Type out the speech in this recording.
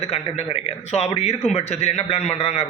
கண்டென்ட்டும் கிடைக்காது. ஸோ அப்படி இருக்கும் பட்சத்தில் என்ன பிளான் பண்ணுறாங்க?